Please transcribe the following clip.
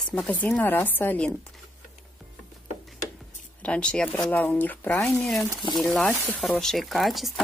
С магазина Росалин. Раньше я брала у них праймеры, гель-лаки, хорошие качества.